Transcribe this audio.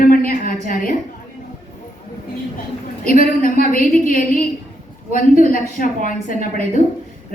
ಸುಬ್ರಹ್ಮಣ್ಯ ಆಚಾರ್ಯ ಇವರು ನಮ್ಮ ವೇದಿಕೆಯಲ್ಲಿ 1 ಲಕ್ಷ ಪಾಯಿಂಟ್ಸ್ ಅನ್ನ ಪಡೆದು.